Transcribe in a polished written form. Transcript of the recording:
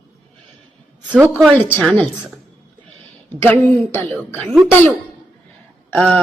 So called channels గంటలు గంటలు.